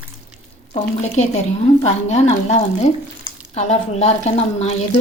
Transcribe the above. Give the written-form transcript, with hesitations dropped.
இப்போ உங்களுக்கே தெரியும் பாருங்கள், நல்லா வந்து கலர்ஃபுல்லாக இருக்குது. நான் எது.